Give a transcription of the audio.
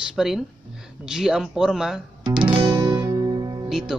Pa rin, G ang forma dito.